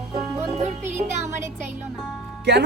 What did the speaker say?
বন্ধুর পিড়িতে আমারে চাইলো না। কেন?